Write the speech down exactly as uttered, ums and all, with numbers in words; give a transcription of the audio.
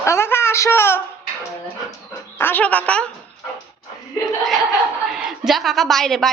ও কাকা আসো, আসো কাকা, যা কাকা বাইরে।